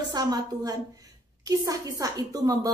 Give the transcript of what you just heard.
Bersama Tuhan, kisah-kisah itu membawa